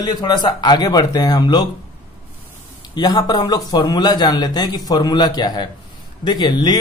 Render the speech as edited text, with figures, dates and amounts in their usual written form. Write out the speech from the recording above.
चलिए थोड़ा सा आगे बढ़ते हैं हम लोग। यहां पर हम लोग फॉर्मूला जान लेते हैं कि फॉर्मूला क्या है। देखिए,